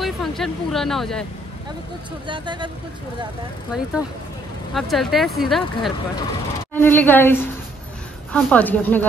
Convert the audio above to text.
कोई फंक्शन पूरा ना हो जाए, कभी कुछ छूट जाता है, कभी कुछ छूट जाता है। वही तो, अब चलते हैं सीधा घर पर। फाइनली गाइस हम पहुंच गए अपने घर।